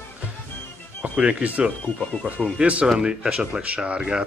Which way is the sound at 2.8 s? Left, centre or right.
Centre.